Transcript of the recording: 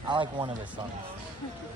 I like one of his songs.